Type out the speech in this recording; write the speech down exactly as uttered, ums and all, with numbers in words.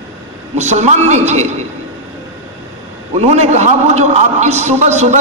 मुसलमान नहीं थे। उन्होंने कहा वो जो आपकी सुबह सुबह।